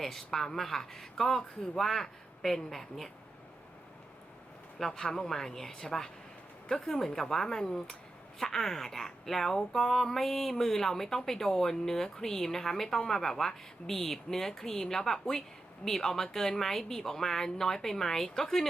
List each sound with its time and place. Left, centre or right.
0.0 s speech: centre
4.8 s speech: centre